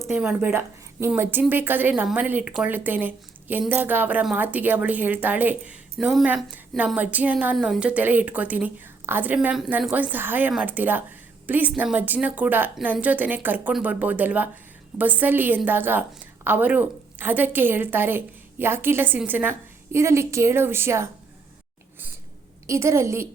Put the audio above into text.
ಯೋಚನೆ ಮಾಡಬೇಡ, ನಿಮ್ಮ ಅಜ್ಜಿನ ಬೇಕಾದರೆ ನಮ್ಮನೇಲಿ ಇಟ್ಕೊಳ್ಳುತ್ತೇನೆ ಎಂದಾಗ ಅವರ ಮಾತಿಗೆ ಅವಳು ಹೇಳ್ತಾಳೆ, ನೋ ಮ್ಯಾಮ್, ನಮ್ಮ ಅಜ್ಜಿನ ನಾನು ನನ್ನ ಜೊತೆಲೇ ಇಟ್ಕೋತೀನಿ. ಆದರೆ ಮ್ಯಾಮ್, ನನಗೊಂದು ಸಹಾಯ ಮಾಡ್ತೀರಾ ಪ್ಲೀಸ್? ನಮ್ಮ ಅಜ್ಜಿನ ಕೂಡ ನನ್ನ ಜೊತೆನೇ ಕರ್ಕೊಂಡು ಬರ್ಬೋದಲ್ವಾ ಬಸ್ಸಲ್ಲಿ ಎಂದಾಗ ಅವರು ಅದಕ್ಕೆ ಹೇಳ್ತಾರೆ, ಯಾಕಿಲ್ಲ ಸಿಂಚನ, ಇದರಲ್ಲಿ ಕೇಳೋ ವಿಷಯ ಇದರಲ್ಲಿ.